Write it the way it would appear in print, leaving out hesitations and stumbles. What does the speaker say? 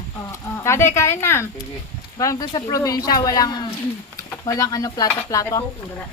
Oo. Tatay, kain na. Parang doon sa probinsya, walang ano, plato-plato.